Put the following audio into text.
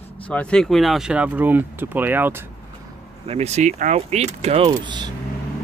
So I think we now should have room to pull it out. Let me see how it goes.